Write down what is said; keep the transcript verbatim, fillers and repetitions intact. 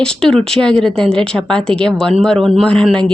ಎಷ್ಟು ರುಚಿಯಾಗಿರುತ್ತೆ ಅಂದರೆ ಚಪಾತಿಗೆ one more one more ಅನ್ನಂಗೆ.